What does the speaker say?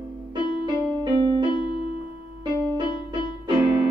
(no speech)